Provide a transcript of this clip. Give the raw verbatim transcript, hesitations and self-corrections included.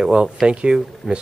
Well, thank you, Mister.